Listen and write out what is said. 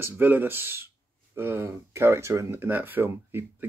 Villainous character in that film. He